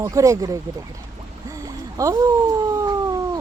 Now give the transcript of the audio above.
그래, 그래, 그래, 그래. 어휴.